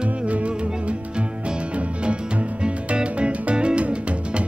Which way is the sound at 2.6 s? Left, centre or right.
Right.